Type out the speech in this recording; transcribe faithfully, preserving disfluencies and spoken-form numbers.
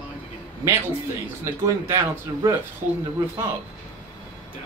metal things, and they're going down onto the roof, holding the roof up.